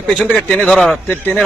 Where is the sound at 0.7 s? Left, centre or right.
Centre.